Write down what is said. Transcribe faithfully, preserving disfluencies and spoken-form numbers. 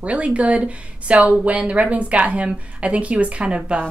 Really good. So when the Red Wings got him, I think he was kind of um,